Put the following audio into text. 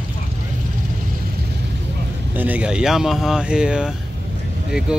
Then they got Yamaha here. There you go.